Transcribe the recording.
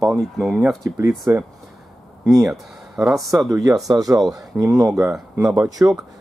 Дополнительно у меня в теплице нет. Рассаду я сажал немного на бочок.